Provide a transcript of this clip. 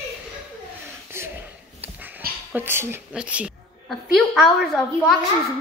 Let's see. Let's see. A few hours of Fox's.